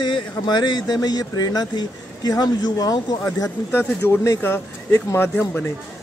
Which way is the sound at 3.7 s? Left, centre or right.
Left.